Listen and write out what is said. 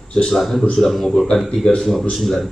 Sulawesi Selatan sudah mengumpulkan 359